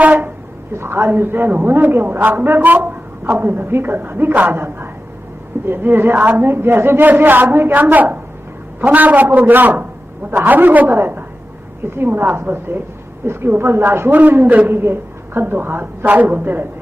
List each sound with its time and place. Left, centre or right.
0.0 s a sound: right
0.7 s a man's voice: right
14.1 s a man's voice: right